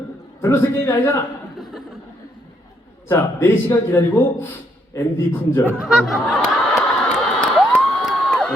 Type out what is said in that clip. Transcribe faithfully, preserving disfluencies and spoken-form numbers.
밸런스 게임이 아니잖아. 자, 네 시간 기다리고 엠디 품절.